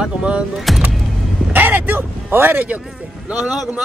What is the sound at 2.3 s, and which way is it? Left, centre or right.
Speech, right.